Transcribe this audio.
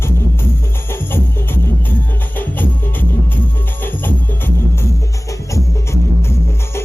(no speech)